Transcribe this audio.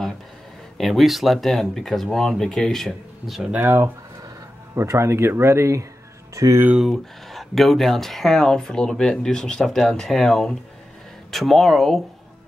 And we slept in because we're on vacation. And so now we're trying to get ready to go downtown for a little bit and do some stuff downtown. Tomorrow,